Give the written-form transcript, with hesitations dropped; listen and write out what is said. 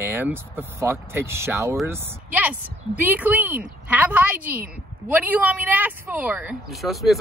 Hands? What the fuck? Take showers? Yes, be clean, have hygiene. What do you want me to ask for? You trust me as